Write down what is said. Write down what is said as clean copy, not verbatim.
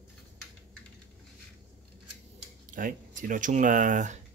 Đấy, thì nói chung là.